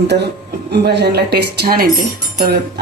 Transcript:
तर भज्यांना टेस्ट छान येते. तर.